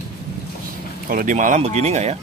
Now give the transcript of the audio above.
Kalau di malam begini nggak ya?